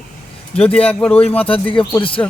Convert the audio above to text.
যদি একবার ওই মাথার দিকে পরিষ্কার।